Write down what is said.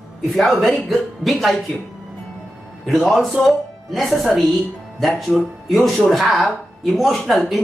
If you have a very good, big IQ, it is also necessary that you should have emotional